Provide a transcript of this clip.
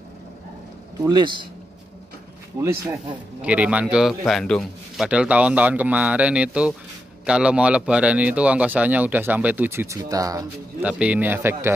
Tulis. Tulis. Kiriman ke Bandung. Padahal tahun-tahun kemarin itu kalau mau lebaran itu ongkosannya udah sampai 7 juta. Tapi ini efek.